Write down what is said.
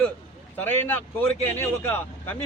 సరైన కోరిక అని ఒక.